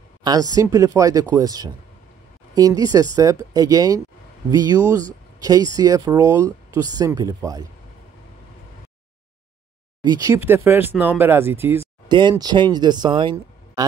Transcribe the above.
And simplify the question. In this step, again, we use KCF rule to simplify. We keep the first number as it is, then change the sign.